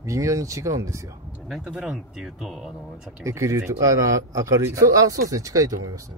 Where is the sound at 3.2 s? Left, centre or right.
Right.